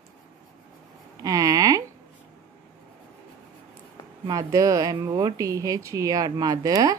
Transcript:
And mother, M-O-T-H-E-R, mother.